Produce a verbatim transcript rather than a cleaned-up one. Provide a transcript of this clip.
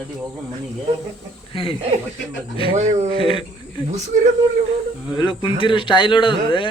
ನಡಿ ಹೋಗೋಣ ಮನೆಗೆ. ಮತ್ತೇನ್ ಬೇಕು ನಿನಗೆ? ಬುಸುಗುರಿ ನೋಡ್ರಿ. ಎಲ್ಲ ಕುಂತಿರೋ ಸ್ಟೈಲ್ ನೋಡೋದು.